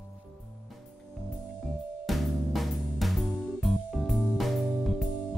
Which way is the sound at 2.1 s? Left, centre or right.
Centre.